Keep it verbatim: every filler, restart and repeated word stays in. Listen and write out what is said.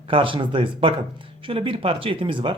karşınızdayız. Bakın şöyle bir parça etimiz var.